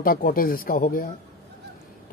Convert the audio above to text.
छोटा कॉटेज इसका हो गया है।